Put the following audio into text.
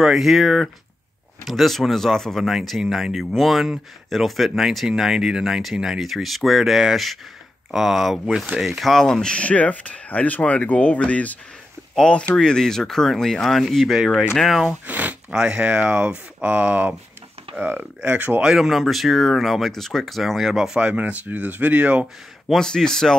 Right here, this one is off of a 1991. It'll fit 1990 to 1993 Square Dash with a column shift. I just wanted to go over these. All three of these are currently on eBay right now. I have actual item numbers here, and I'll make this quick because I only got about 5 minutes to do this video. Once these sell,